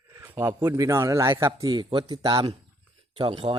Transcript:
ขอบคุณพี่น้องหลายๆครับที่กดติดตาม ช่องของ